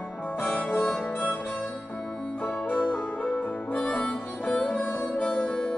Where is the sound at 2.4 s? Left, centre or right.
Left.